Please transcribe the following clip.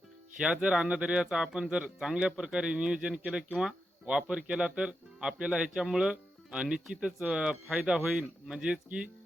ह्या जर अन्नद्रव्याचा आपण जर चांगल्या प्रकारे नियोजन केलं किंवा वापर केला तर आपल्याला ह्याच्यामुळं निश्चितच फायदा होईल. म्हणजेच की.